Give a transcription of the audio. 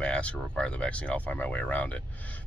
Mask or require the vaccine. I'll find my way around it.